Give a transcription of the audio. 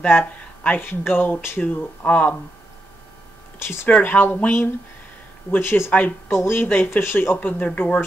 That I can go to Spirit Halloween, which is, I believe they officially opened their doors.